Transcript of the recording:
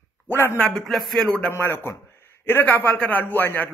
Wo le ye a tinna a be tu la feeloo dammaa le kono. Ite ka a fo ali ka taa luwaa ɲaato.